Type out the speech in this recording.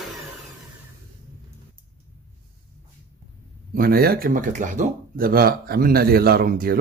وهنايا كما كتلاحظوا دابا عملنا ليه l'arôme ديالو.